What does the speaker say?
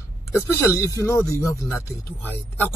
Especially if you know that you have nothing to hide.